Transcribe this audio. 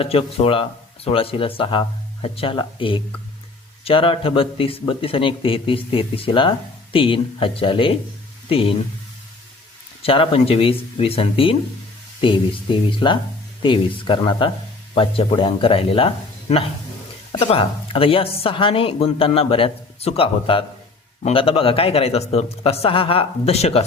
चौक 16, 16ला 6, हातच्याला 1. 4 8 32, 32 आणि 1 33, 33ला 3, हातच्याले 3. 4 25, 20 आणि 3 23, 23ला 23, कारण आता 5च्या पुढे अंक राहिलेला नाही. आता पहा, आता या 6ने गुणताना बऱ्याच चुका होतात. मग आता बघा काय करायचं असतं. आता 6 हा दशक असतो.